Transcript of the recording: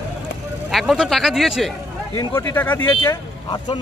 একবার তো টাকা দিয়েছে, 3 কোটি টাকা দিয়েছে, 800।